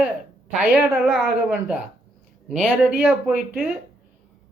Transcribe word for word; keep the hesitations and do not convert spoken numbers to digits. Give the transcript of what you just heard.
டயர்டெல்லாம் ஆக வேண்டாம். நேரடியாக போயிட்டு.